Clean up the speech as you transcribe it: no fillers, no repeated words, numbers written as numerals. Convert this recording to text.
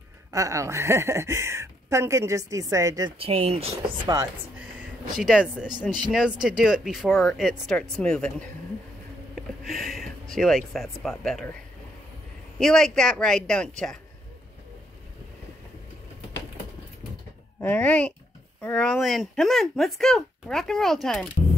Uh-oh. Punkin just decided to change spots. She does this, and she knows to do it before it starts moving. She likes that spot better. You like that ride, don't ya? All right, we're all in. Come on, let's go. Rock and roll time.